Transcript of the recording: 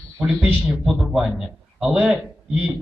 Політичні вподобання, але і